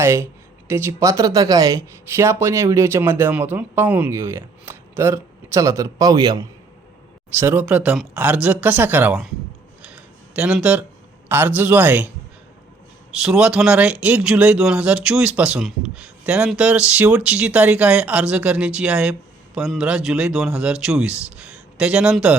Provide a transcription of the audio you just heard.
आहे, त्याची पात्रता काय आहे, हे आपण या व्हिडिओच्या माध्यमातून पाहून घेऊया. तर चला तर पाहूया मग. सर्वप्रथम अर्ज कसा करावा? त्यानंतर अर्ज जो आहे सुरुवात होणार आहे 1 जुलै 2024पासून. त्यानंतर शेवटची जी तारीख आहे अर्ज करण्याची आहे 15 जुलै 2024. त्याच्यानंतर.